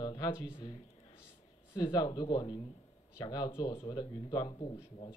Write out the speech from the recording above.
它其实事实上，如果您想要做所谓的云端部署哦。